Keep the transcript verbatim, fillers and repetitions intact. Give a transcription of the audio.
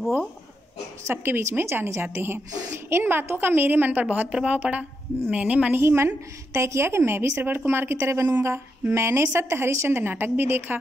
वो सबके बीच में जाने जाते हैं। इन बातों का मेरे मन पर बहुत प्रभाव पड़ा। मैंने मन ही मन तय किया कि मैं भी श्रवण कुमार की तरह बनूंगा। मैंने सत्य हरिश्चंद्र नाटक भी देखा।